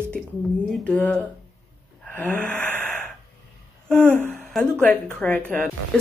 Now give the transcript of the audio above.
Richtig müde. I look like a crackhead.